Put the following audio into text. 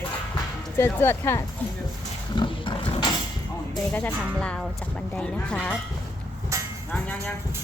จวดๆค่ะ ตัวนี้ก็จะทำราวจากบันไดนะคะ ยังยังยัง